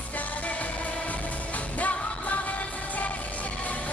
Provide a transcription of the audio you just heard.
No more hesitation.